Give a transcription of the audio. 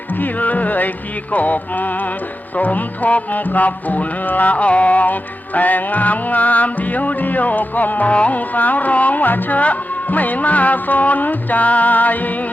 ขี้เลื่อยขี้กบ สมทบกับฝุ่นละออง แต่งามงามเดียวเดียวก็มองสาวร้องว่าเชอะไม่น่าสนใจ